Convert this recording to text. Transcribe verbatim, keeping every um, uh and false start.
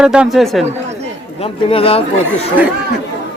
দাম চেয়েছেন? দাম তিন হাজার পঁয়ত্রিশশো।